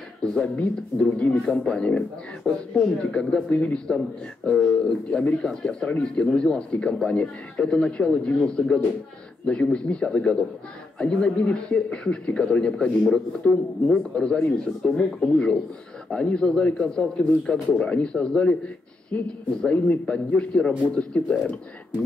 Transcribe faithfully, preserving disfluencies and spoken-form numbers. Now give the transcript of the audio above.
забит другими компаниями. Вот вспомните, когда появились там э, американские, австралийские, новозеландские компании, это начало девяностых годов, даже восьмидесятых годов. Они набили все шишки, которые необходимы. Кто мог, разорился, кто мог, выжил. Они создали консалтинговые конторы, они создали сеть взаимной поддержки работы с Китаем.